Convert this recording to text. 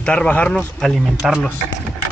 Intentar bajarnos, alimentarlos.